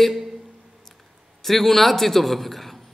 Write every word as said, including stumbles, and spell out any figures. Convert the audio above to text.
त्रिगुणातीत भूमिका।